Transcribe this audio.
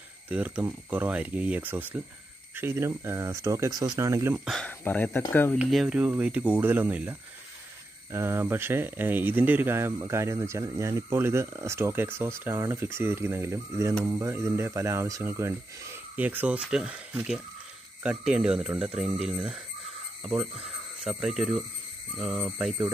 തീർത്തും കുറവായിരിക്കും ഈ എക്സോസ്റ്റിൽ. പക്ഷേ ഇതിനും സ്റ്റോക്ക് എക്സോസ്റ്റിനാണെങ്കിലും പറയത്തക്ക വലിയൊരു വെയിറ്റ് കൂടുതലൊന്നുമില്ല. പക്ഷേ ഇതിന്റെ ഒരു കാര്യം എന്ന് വെച്ചാൽ ഞാനിപ്പോൾ ഇത് സ്റ്റോക്ക് എക്സോസ്റ്റാണ് ഫിക്സ് ചെയ്തിരിക്കുന്നതെങ്കിലും ഇതിന് മുമ്പ് ഇതിന്റെ പല ആവശ്യങ്ങൾക്ക് വേണ്ടി ഈ എക്സോസ്റ്റ് എനിക്ക് കട്ട് ചെയ്യേണ്ടി വന്നിട്ടുണ്ട് 3 ഇന്ത്യയിൽ നിന്ന്. അപ്പോൾ സെപ്പറേറ്റ് ഒരു പൈപ്പ് ഇവിടെ.